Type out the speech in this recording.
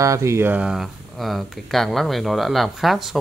Thì cái càng lắc này nó đã làm khác so.